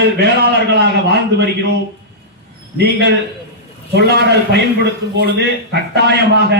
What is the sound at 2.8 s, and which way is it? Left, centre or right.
A man's voice, right.